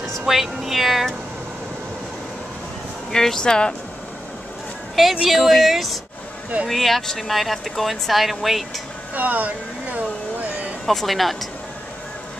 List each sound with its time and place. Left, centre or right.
0.3 s speech: centre
3.1 s speech: centre
5.0 s speech: centre
9.1 s a sound: right
10.9 s speech: centre